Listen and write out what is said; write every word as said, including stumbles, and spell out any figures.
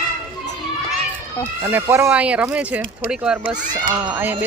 અને પર્વ અહીંયા રમે છે થોડીક વાર, બસ અ, અહીંયા.